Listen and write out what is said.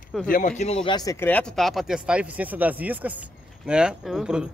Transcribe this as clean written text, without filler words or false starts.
Viemos aqui num lugar secreto, tá? Pra testar a eficiência das iscas, né? Um produto.